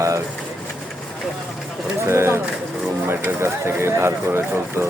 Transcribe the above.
হচ্ছে রুমমেটের কাছ থেকে ধার করে চলতো।